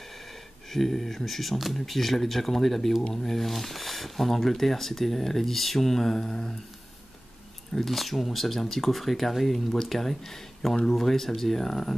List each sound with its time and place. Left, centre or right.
0.1 s speech: centre
3.3 s speech: centre
7.8 s speech: centre